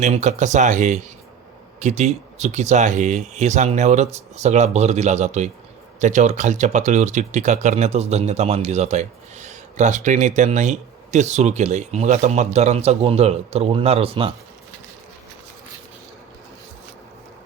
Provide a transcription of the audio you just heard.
नेमका कसा आहे, किती चुकीचा आहे हे सांगण्यावरच सगळा भर दिला जातो आहे. त्याच्यावर खालच्या पातळीवरची टीका करण्यातच धन्यता मानली जात आहे. राष्ट्रीय नेत्यांनाही तेच सुरू केलं आहे. मग आता मतदारांचा गोंधळ तर उडणारच ना.